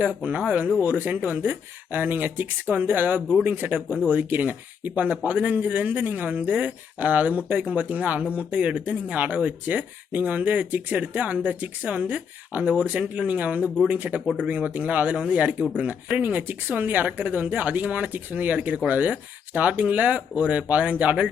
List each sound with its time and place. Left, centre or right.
0.0 s speech: right
0.8 s speech: right